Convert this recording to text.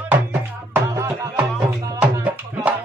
गावा गावा।